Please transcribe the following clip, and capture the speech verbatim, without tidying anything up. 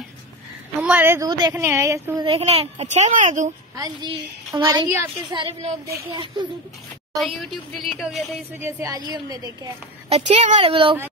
हमारे जू देखने आए, जू देखने आए। अच्छा है हमारा जू। हाँ जी, हमारी आज ही आपके सारे ब्लॉग देखे हैं। यूट्यूब डिलीट हो गया था, इस वजह से आज ही हमने देखे हैं। अच्छे है हमारे ब्लॉग।